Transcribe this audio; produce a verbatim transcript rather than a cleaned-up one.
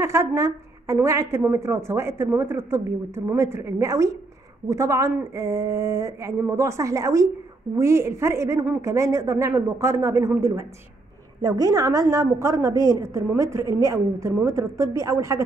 خدنا أنواع الترمومترات سواء الترمومتر الطبي والترمومتر المئوي، وطبعا آه يعني الموضوع سهل قوي، والفرق بينهم كمان نقدر نعمل مقارنة بينهم دلوقتي. لو جينا عملنا مقارنة بين الترمومتر المئوي والترمومتر الطبي، أول حاجة.